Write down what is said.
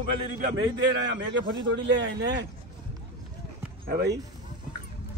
पहले रुपया मैं ही दे रहा है, मैं के फरी थोड़ी ले आए ने है भाई।